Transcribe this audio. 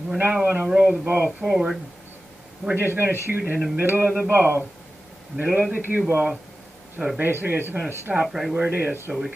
We're now going to roll the ball forward. We're just going to shoot in the middle of the ball, middle of the Cueball. So basically it's going to stop right where it is, so we